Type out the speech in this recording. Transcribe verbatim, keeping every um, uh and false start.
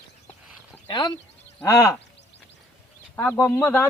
એમ? હા, આ ગામમાં.